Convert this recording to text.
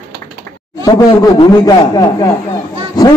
तपाईहरुको भूमिका।